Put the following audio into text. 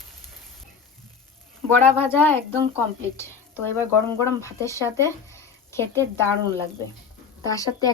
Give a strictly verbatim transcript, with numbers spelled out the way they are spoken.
বড়া ভাজা একদম কমপ্লিট। তো এবার গরম গরম ভাতের সাথে খেতে দারুণ লাগবে। তার সাথে।